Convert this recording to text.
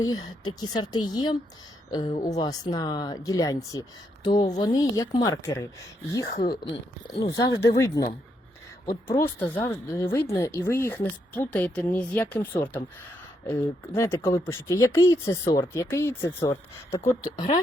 Такі сорти є у вас на ділянці, то вони як маркери, їх ну, завжди видно. От просто завжди видно, і ви їх не сплутаєте ні з яким сортом. Знаєте, коли пишуть, який це сорт, який це сорт. Так от.